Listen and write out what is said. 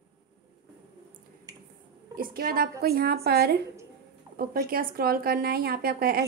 इसके बाद आपको यहाँ पर ऊपर क्या स्क्रॉल करना है, यहाँ पे आपका।